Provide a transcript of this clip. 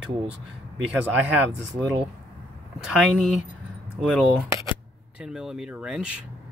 Tools because I have this little tiny little 10 millimeter wrench.